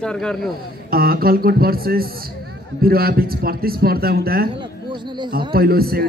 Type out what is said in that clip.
Kalkot versus बिरुवा बीच प्रतिस्पर्धा हुँदा पहिलो सेट।